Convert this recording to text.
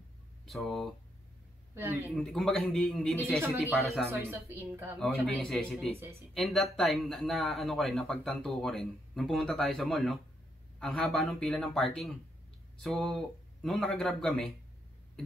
So, Wala rin. Kumbaga hindi Hindi siya necessity para sa amin. Source of income. Tsaka Oh, hindi necessity. And that time, na ano ko rin, napagtanto ko rin, nung pumunta tayo sa mall, no? Ang haba ng pila ng parking. So, nung nakagrab kami,